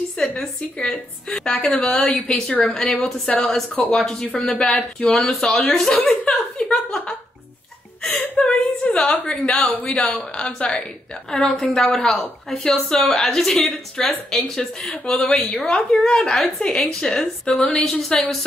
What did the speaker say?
She said no secrets. Back in the villa, you pace your room, unable to settle as Colt watches you from the bed. Do you want a massage or something to help you relax? The way he's just offering. No, we don't. I'm sorry. No. I don't think that would help. I feel so agitated, stressed, anxious. Well, the way you're walking around, I would say anxious. The elimination tonight was